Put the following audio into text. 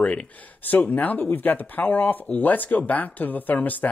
So now that we've got the power off, let's go back to the thermostat.